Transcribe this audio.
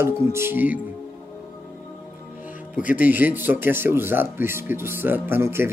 Contigo. Porque tem gente que só quer ser usado pelo Espírito Santo, mas não quer.